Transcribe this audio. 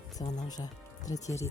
Це вона вже третій рік.